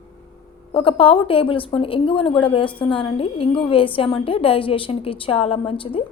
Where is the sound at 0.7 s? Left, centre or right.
Left.